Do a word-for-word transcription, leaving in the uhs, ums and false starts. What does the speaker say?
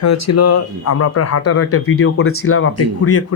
হয়েছিল, আমরা আপনার হাঁটারও একটা ভিডিও করেছিলাম, আপনি খুঁড়িয়ে।